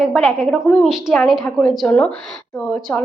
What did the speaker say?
একবার এক এক রকমের মিষ্টি আনে ঠাকুরের জন্য। তো চলো।